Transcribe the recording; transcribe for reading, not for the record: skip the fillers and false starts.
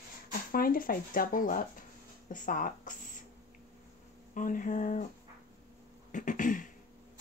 I find if I double up the socks on her,